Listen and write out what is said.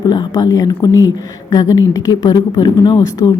ఆపాలి అనుకుని గగన్ ఇంటికి పరుగు పరుగున వస్తూ.